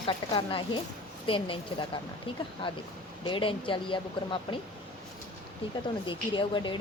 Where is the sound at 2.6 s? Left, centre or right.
Left.